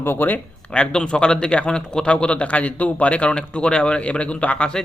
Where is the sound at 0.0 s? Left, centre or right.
Left.